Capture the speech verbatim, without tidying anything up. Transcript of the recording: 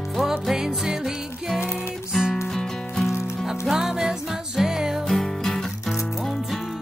For playing silly games. I promise myself won't do.